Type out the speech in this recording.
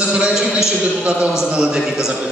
Заперечуєте, щоб депутати вам задали декілька запитань?